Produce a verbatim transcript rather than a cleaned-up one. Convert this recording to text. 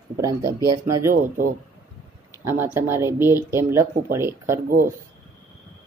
ઉપરાંત અભ્યાસમાં જુઓ તો આમાં તમારે બેલ એમ લખવું પડે, ખરગોશ.